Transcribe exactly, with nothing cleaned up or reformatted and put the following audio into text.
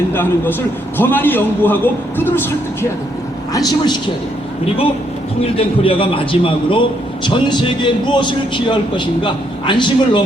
된다는 것을 더 많이 연구하고 그들을 설득해야 됩니다. 안심을 시켜야 돼요. 그리고 통일된 코리아가 마지막으로 전 세계에 무엇을 기여할 것인가, 안심을 넘.